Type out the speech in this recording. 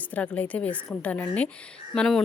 ఇస్త్రాకులు అయితే వేసుకుంటానండి. మనం.